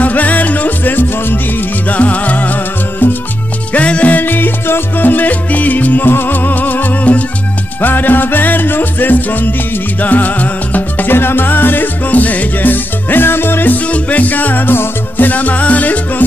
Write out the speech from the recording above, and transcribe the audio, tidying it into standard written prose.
Vernos escondidas. ¿Qué delito cometimos para vernos escondidas? Si el amar es con leyes, el amor es un pecado. Si el amar es con